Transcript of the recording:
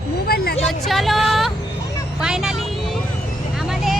তো চলো, ফাইনালি আমাদের।